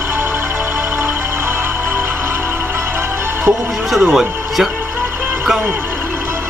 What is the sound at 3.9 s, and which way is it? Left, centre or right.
Speech, centre.